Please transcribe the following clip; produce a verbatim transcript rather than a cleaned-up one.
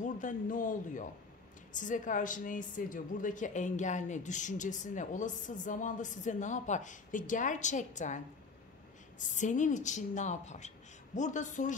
Burada ne oluyor? Size karşı ne hissediyor? Buradaki engel ne? Düşüncesi ne? Olası zamanda size ne yapar? Ve gerçekten senin için ne yapar? Burada soru